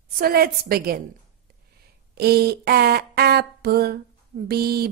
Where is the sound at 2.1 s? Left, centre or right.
Right.